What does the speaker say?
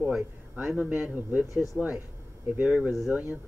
Boy, I am a man who lived his life, a very resilient.